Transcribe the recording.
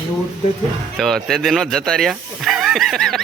તો તે દિનો જ જતા રહ્યા.